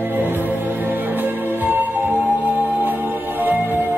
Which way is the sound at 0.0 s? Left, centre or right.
Right.